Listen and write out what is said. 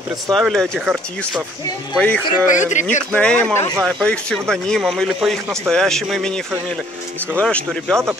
Представили этих артистов по их Которые поют репертуар, да? никнеймам, знаю, по их псевдонимам или по их настоящим имени и фамилии. И сказали, что ребята,